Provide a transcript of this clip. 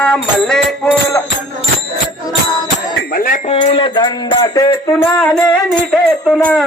మల్లె పూల దండ చేతునా నే నీకేతునా.